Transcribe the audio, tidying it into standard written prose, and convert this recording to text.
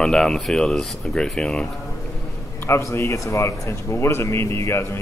Run down the field is a great feeling. Obviously, he gets a lot of attention, but what does it mean to you guys when